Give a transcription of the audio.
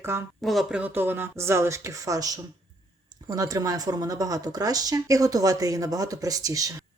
Яка була приготована з залишків фаршу. Вона тримає форму набагато краще і готувати її набагато простіше.